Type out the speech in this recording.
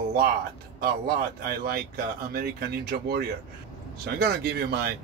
A lot. I like American Ninja Warrior. So I'm gonna give you my